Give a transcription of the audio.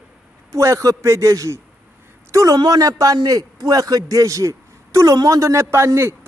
pour être PDG. Tout le monde n'est pas né pour être DG. Tout le monde n'est pas né.